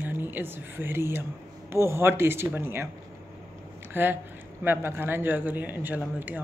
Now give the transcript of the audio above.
Biryani is very yum, बहुत tasty बनी है। मैं अपना खाना एंजॉय कर रही हूँ। इंशाल्लाह मिलती हूँ।